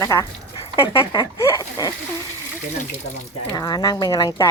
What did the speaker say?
นะคะ จะนั่งเป็นกำลังใจ อ๋อนั่งเป็นกำลังใจ